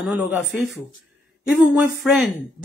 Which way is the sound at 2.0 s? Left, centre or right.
Centre.